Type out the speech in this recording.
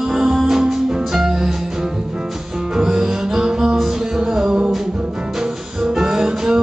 Someday, when I'm awfully low, when the